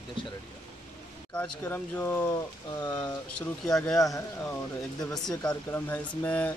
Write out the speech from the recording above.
अध्यक्ष अररिया। कार्यक्रम जो शुरू किया गया है और एक दिवसीय कार्यक्रम है, इसमें।